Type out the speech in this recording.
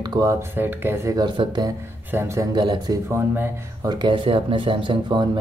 को आप सेट कैसे कर सकते हैं Samsung Galaxy phone में, और कैसे अपने सैमसंग फ़ोन में।